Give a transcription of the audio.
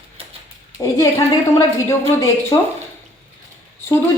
এই যে এখান থেকে তোমরা ভিডিওগুলো দেখছো, শুধু।